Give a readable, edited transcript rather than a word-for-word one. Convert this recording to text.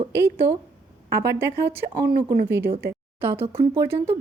এই তো, আবার দেখা হচ্ছে অন্য কোনো ভিডিওতে। ততক্ষণ পর্যন্ত।